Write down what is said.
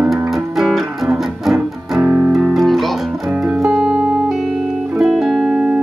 Encore.